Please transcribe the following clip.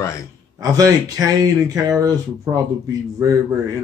Right. I think Kane and KRS would probably be very, very